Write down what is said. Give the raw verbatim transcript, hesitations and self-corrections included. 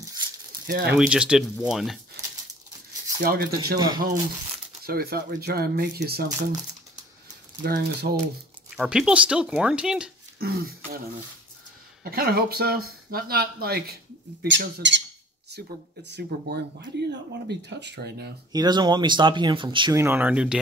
Yeah. And we just did one. Y'all get to chill at home, so we thought we'd try and make you something during this whole... Are people still quarantined? I don't know. I kinda hope so. Not, not like because it's super, it's super boring. Why do you not want to be touched right now? He doesn't want me stopping him from chewing on our new damn.